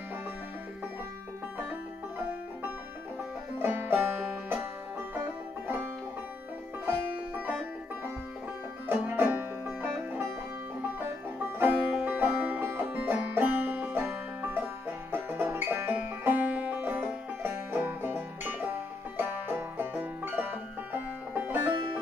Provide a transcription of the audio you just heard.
(no speech)